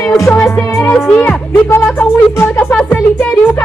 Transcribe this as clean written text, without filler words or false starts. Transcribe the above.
O som é sem heresia. Me coloca um slam que eu faço ele inteirinho.